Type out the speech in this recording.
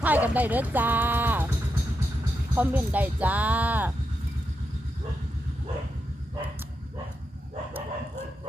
ทายกันได้เด้อจ้า คอมเมนต์ได้จ้า